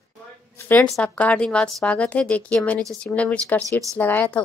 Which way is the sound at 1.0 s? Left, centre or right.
Centre.